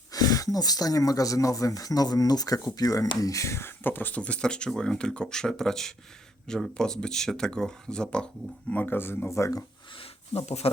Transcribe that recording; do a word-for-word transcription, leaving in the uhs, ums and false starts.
No w stanie magazynowym, nowym nówkę kupiłem i po prostu wystarczyło ją tylko przeprać, żeby pozbyć się tego zapachu magazynowego. No.